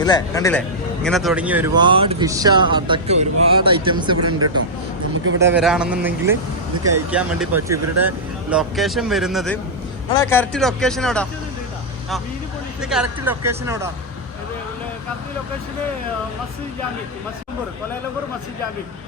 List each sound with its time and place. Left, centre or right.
0.0 s speech: centre
4.2 s speech: right
5.4 s speech: centre
12.9 s speech: centre